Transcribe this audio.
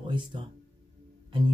Oyster. And you